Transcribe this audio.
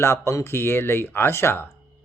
પંખી એ લઈ આશા.